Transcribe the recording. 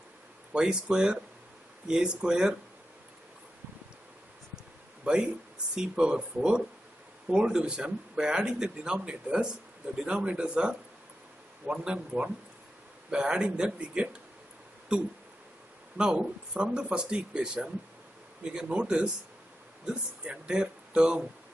Y square a square by c power 4 whole division. By adding the denominators are 1 and 1. By adding that we get 2. Now from the first equation we can notice this entire term.